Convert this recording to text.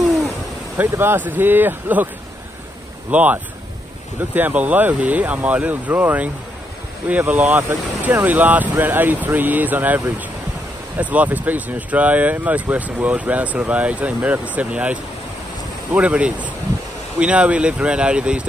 Pete the Bastard here. Look, life. If you look down below here on my little drawing, we have a life that generally lasts around 83 years on average. That's life expectancy in Australia, in most Western worlds around that sort of age. I think America's 78, whatever it is. We know we lived around 80 these